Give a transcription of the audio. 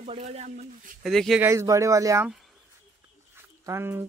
बड़े वाले आम. ये देखिए गाइस, बड़े वाले आम. टन.